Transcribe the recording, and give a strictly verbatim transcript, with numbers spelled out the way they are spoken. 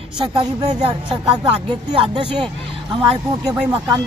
सरकारी पे सरकार पे आगे की आदेश है हमारे को कि भाई मकान।